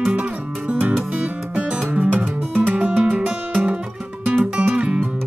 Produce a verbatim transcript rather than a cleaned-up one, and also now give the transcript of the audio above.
(no speech)